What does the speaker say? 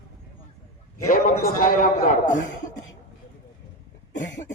హేమంత్ సాయిరామ్ గారు.